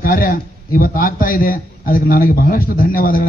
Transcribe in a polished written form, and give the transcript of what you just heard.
ಕಾರ್ಯ ಇವತ್ತು ಆಗ್ತಾ ಇದೆ. ಅದಕ್ಕೆ ನನಗೆ ಬಹಳಷ್ಟು ಧನ್ಯವಾದಗಳು.